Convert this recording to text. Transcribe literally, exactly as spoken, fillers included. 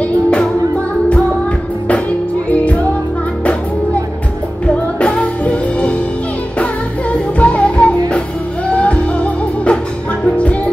They know my heart, speak to yours, I don't let your love do in my good way. I pretend.